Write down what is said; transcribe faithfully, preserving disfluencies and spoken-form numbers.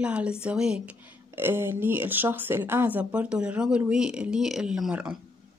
على الزواج آه، للشخص الأعزب برضو للرجل وللمرأة.